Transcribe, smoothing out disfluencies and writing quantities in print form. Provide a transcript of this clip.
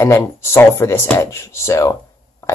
And then solve for this edge. So I